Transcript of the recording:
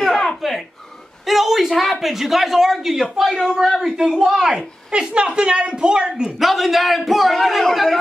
Stop it! It always happens. You guys argue, you fight over everything. Why? It's nothing that important. Nothing that important.